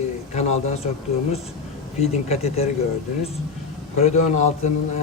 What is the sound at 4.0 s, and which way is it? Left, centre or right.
Speech, left.